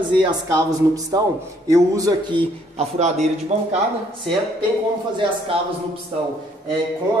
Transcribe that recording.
Fazer as cavas no pistão, eu uso aqui a furadeira de bancada, certo? Tem como fazer as cavas no pistão com